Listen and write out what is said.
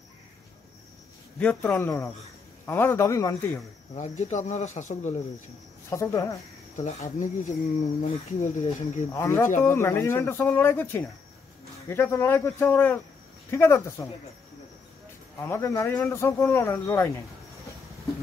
বৃহত্তর আন্দোলন হবে। আমাদের দাবি মানতেই হবে। রাজ্যে তো আপনারা শাসক দলে রয়েছেন। শাসক দল, হ্যাঁ। তাহলে আপনি কি মানে কি বলতে চাইছেন কি? আমরা তো ম্যানেজমেন্টের সঙ্গে লড়াই করছি না, এটা তো লড়াই করছে আমরা ঠিকাদারদের সঙ্গে। আমাদের ম্যানেজমেন্টের সঙ্গে কোনো লড়াই নেই।